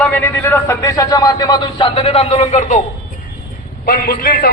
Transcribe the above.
यांनी दिलेल्या संदेशाच्या माध्यमातून शांततेत आंदोलन करतो, पण मुस्लिम.